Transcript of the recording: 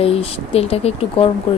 এই তেলটাকে একটু গরম করে।